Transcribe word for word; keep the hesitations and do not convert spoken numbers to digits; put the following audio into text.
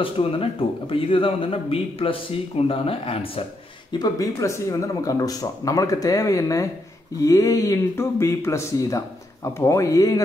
Plus two வந்துன்னா two. அப்போ இதுதான் வந்து என்ன பி ப்ளஸ் சிக்கு உண்டான ஆன்சர். இப்போ B plus C வந்து நம்ம கண்டுபிடிச்சிட்டோம். நம்மளுக்கு தேவை என்ன? A into B plus C தான். அப்போது ஏங்கிற.